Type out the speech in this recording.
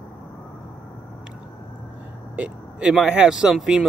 It might have some female.